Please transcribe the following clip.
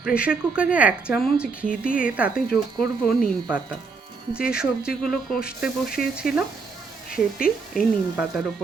Pressure কুকারে 1 চামচ ঘি দিয়ে তাতে যোগ করব নিম পাতা। যে সবজিগুলো কষতে বসিয়েছিলাম সেটি এই নিম পাতার ওপর।